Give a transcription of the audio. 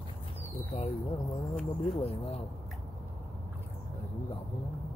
Từ từ nó biết liền đâu. Cũng rộng lắm.